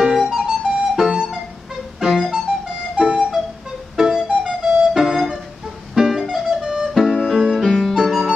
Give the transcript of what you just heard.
(no speech)